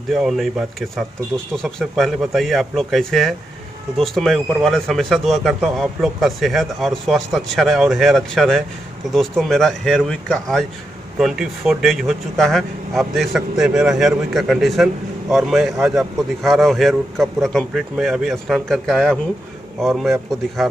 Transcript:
और नई बात के साथ। तो दोस्तों सबसे पहले बताइए आप लोग कैसे हैं। तो दोस्तों मैं ऊपर वाले से हमेशा दुआ करता हूँ आप लोग का सेहत और स्वास्थ्य अच्छा रहे और हेयर अच्छा रहे। तो दोस्तों मेरा हेयर वीक का आज 24 डेज हो चुका है। आप देख सकते हैं मेरा हेयर वीक का कंडीशन, और मैं आज आपको दिखा रहा हूँ हेयर वीक का पूरा कंप्लीट। मैं अभी स्नान करके आया हूँ और मैं आपको दिखा।